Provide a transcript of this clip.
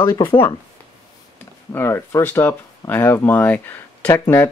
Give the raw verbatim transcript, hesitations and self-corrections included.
How they perform. All right, first up, I have my TechNet.